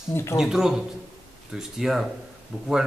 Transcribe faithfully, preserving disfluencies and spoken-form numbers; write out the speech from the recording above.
Не тронут. Не тронут. То есть я буквально.